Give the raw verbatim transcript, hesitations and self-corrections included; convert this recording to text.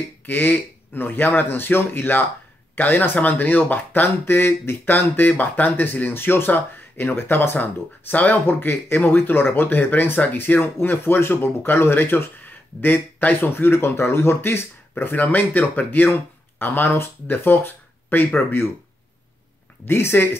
Que nos llama la atención y la cadena se ha mantenido bastante distante, bastante silenciosa en lo que está pasando. Sabemos porque hemos visto los reportes de prensa que hicieron un esfuerzo por buscar los derechos de Tyson Fury contra Luis Ortiz, pero finalmente los perdieron a manos de Fox Pay-Per-View. Dice